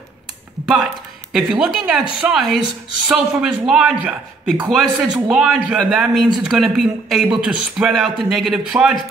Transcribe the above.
But if you're looking at size, sulfur is larger. Because it's larger, that means it's going to be able to spread out the negative charge.